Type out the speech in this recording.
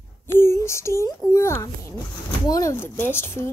Instant ramen, one of the best food.